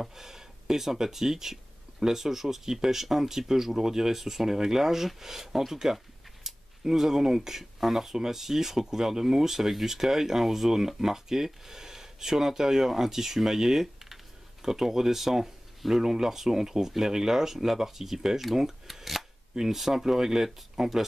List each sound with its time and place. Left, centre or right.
0.0 s speech: centre
6.5 s a sound: centre
6.8 s speech: centre
18.9 s camera: centre
19.5 s speech: centre